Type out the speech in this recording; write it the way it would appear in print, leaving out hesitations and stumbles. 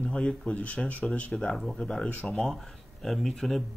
اینها یک position شدش که در واقع برای شما می‌تونه.